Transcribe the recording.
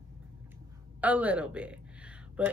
A little bit. But